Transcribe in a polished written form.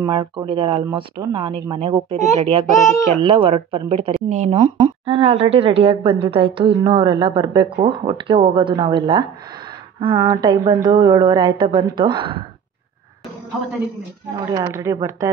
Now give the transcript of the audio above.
ಮಾಡ್ಕೊಂಡಿದ್ದಾರೆ ಆಲ್ಮೋಸ್ಟು. ನಾನೀಗ ಮನೆಗೆ ಹೋಗ್ತಾಯಿದ್ದೀನಿ ರೆಡಿಯಾಗಿ ಬರೋದಕ್ಕೆಲ್ಲ ಹೊರಟು ಬಂದುಬಿಡ್ತಾರೆ. ಇನ್ನೇನು ನಾನು ಆಲ್ರೆಡಿ ರೆಡಿಯಾಗಿ ಬಂದಿದ್ದಾಯಿತು. ಇನ್ನೂ ಅವರೆಲ್ಲ ಬರಬೇಕು, ಒಟ್ಟಿಗೆ ಹೋಗೋದು ನಾವೆಲ್ಲ. ಟೈಮ್ ಬಂದು 7:30 ಆಯ್ತಾ ಬಂತು ನೋಡಿ. ಆಲ್ರೆಡಿ ಬರ್ತಾ.